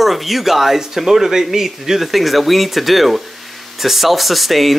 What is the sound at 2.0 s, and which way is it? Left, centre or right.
Speech, centre.